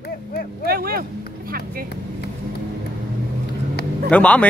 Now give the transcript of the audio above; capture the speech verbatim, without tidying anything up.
Quêu quêu cái thằng kia. Đừng bỏ miệng.